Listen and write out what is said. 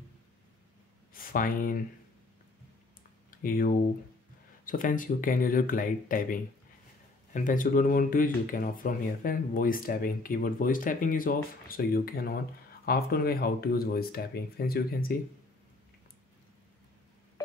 Fine, you. So friends, you can use your glide typing, and friends, you don't want to use, you can off from here. Friends, voice typing, keyboard voice typing is off, so you can on. After how to use voice typing, friends, you can see.